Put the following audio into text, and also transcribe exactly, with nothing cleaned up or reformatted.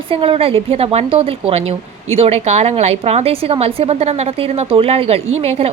മത്സ്യങ്ങളുടെ ലഭ്യത വൻതോതിൽ കുറഞ്ഞു. ഇതോടെ കാലങ്ങളായി പ്രാദേശിക മത്സ്യബന്ധനം നടത്തിയിരുന്ന തൊഴിലാളികൾ ഈ മേഖല.